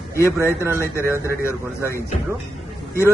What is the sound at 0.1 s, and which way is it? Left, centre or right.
Speech, centre.